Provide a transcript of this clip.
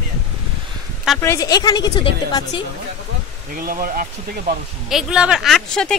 তারপরে এই যে এখানে কিছু দেখতে পাচ্ছি, এগুলো আবার 800 থেকে 1200। এগুলো আবার 800 থেকে।